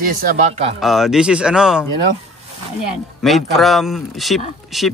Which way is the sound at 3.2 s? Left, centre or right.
Centre.